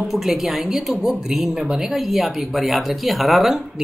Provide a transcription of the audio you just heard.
Output लेके आएंगे तो वो ग्रीन में बनेगा। ये आप एक बार याद रखिए, हरा रंग।